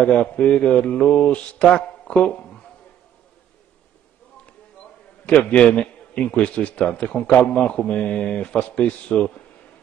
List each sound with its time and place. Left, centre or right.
0.0 s mantra: left
5.5 s mantra: left